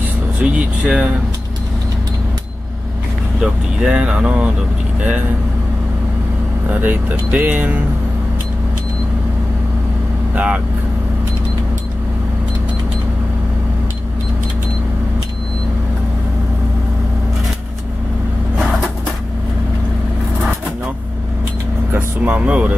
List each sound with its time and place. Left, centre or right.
0.4 s speech: right
3.3 s speech: centre
6.8 s speech: right
10.3 s speech: right
21.9 s speech: right